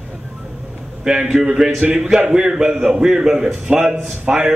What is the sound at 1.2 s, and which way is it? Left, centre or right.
A man's voice, centre.